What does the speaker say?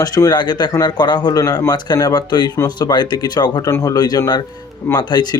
জন্মাষ্টমীর আগে তো এখন আর করা হলো না, মাঝখানে আবার তো এই সমস্ত বাড়িতে কিছু অঘটন হলো, এই জন্য আর মাথায় ছিল।